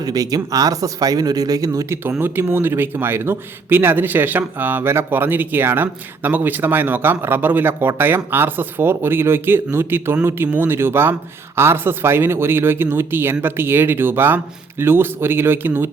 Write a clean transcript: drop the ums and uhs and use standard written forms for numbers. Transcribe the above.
രൂപയ്ക്കും RSS 5-ന് ഒരു കിലോയ്ക്ക് 193 രൂപയ്ക്കുമായിരുന്നു. പിന്നെ അതിനുശേഷം വില കുറഞ്ഞിരിക്കുകയാണ്. നമുക്ക് വിശദമായി നോക്കാം. റബ്ബർ വില കോട്ടയം RSS 4 ഒരു കിലോയ്ക്ക് 193 രൂപ, RSS 5-ന് ഒരു കിലോയ്ക്ക് 187 രൂപ, ലൂസ് ഒരു കിലോയ്ക്ക്.